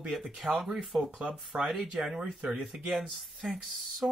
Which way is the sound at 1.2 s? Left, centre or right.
Right.